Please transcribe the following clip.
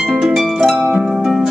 (no speech)